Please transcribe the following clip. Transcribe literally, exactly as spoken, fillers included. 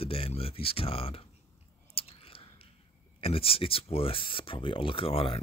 The Dan Murphy's card. And it's it's worth probably, oh, look, I don't